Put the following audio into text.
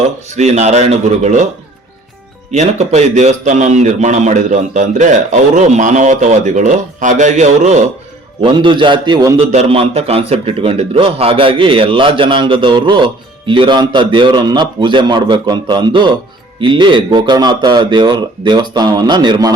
ಶ್ರೀ ನಾರಾಯಣ ಗುರುಗಳು. ಏನಕ್ಕಪ್ಪ ಈ ದೇವಸ್ಥಾನ ನಿರ್ಮಾಣ ಮಾಡಿದ್ರು ಅಂತ ಅಂದ್ರೆ, ಅವರು ಮಾನವತಾವಾದಿಗಳು. ಹಾಗಾಗಿ ಅವರು ಒಂದು ಜಾತಿ ಒಂದು ಧರ್ಮ ಅಂತ ಕಾನ್ಸೆಪ್ಟ್ ಇಟ್ಕೊಂಡಿದ್ರು. ಹಾಗಾಗಿ ಎಲ್ಲಾ ಜನಾಂಗದವರು ಇಲ್ಲಿರೋಂಥ ದೇವರನ್ನ ಪೂಜೆ ಮಾಡಬೇಕು ಅಂತ ಅಂದು ಇಲ್ಲಿ ಗೋಕರ್ಣನಾಥ ದೇವಸ್ಥಾನವನ್ನ ನಿರ್ಮಾಣ.